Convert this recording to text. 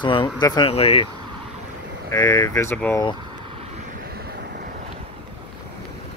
Definitely a visible.